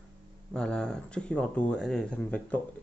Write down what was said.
Bảo là trước khi vào tù hãy để thần vạch tội.